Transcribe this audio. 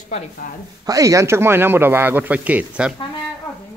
Paripád. Hát igen, csak majdnem odavágott, vagy kétszer. Hát mert azért.